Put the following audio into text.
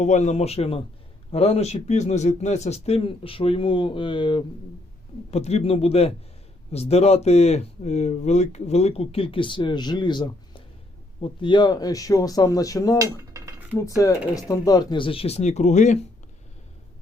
Шліфувальна машина рано чи пізно зіткнеться з тим, що йому потрібно буде здирати велику кількість желіза. От я з чого сам починав. Ну, це стандартні зачисні круги.